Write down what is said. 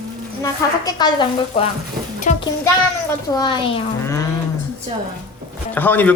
나 5개까지 담글 거야. 저 김장하는 거 좋아해요. 진짜. 자, 하은이 몇